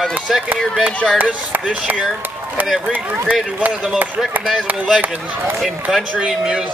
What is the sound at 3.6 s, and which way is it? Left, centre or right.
Speech, right.